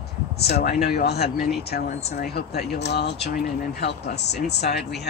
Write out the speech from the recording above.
So I know you all have many talents, and I hope that you'll all join in and help us. Inside we